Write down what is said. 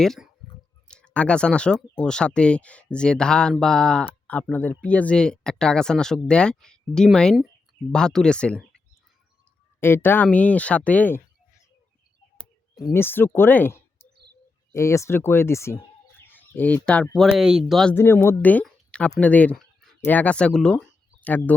আগাছানাশক ও সাথে যে ধান বা আপনাদের পেঁয়াজে একটা আগাছানাশক দেয় ডিমাইন 72 SL, এটা আমি সাথে মিশ্র করে এই স্প্রে করে দিছি। এই তারপরে এই 10 দিনের মধ্যে আপনাদের এই আগাছাগুলো একদম।